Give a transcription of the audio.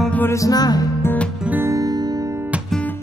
But it's not.